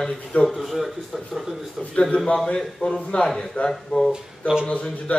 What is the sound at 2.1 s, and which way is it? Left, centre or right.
A man's voice, left.